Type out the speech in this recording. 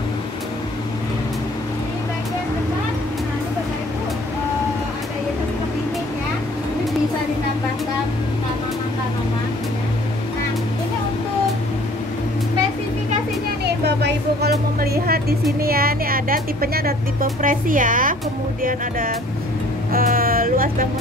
Di bagian depan, nah ini Bapak Ibu ada hiasan seperti ini ya. Ini bisa ditambahkan tanaman-tanaman ya. Nah, ini untuk spesifikasinya nih Bapak Ibu kalau mau melihat di sini ya, ini ada tipenya, ada tipe Freesia, kemudian ada luas bangunan.